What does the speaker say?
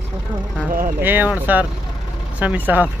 ہاں، اے ہن سر سمی صاحب۔